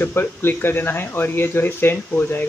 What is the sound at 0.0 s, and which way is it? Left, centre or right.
Speech, left.